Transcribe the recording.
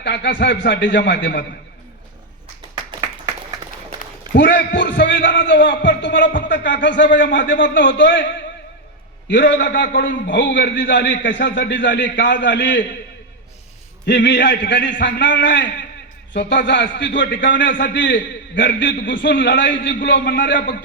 काकासाहेब साठेच्या माध्यमातून. पुरेपूर संविधानाचा वापर तुम्हाला फक्त काकासाहेबांच्या माध्यमातून होतोय. विरोधकाकडून भाऊ गर्दी झाली, कशासाठी झाली, का झाली, हे मी या ठिकाणी सांगणार नाही. स्वतःचं अस्तित्व टिकवण्यासाठी गर्दीत घुसून लढाई जिंकलो म्हणणाऱ्या पक्ष.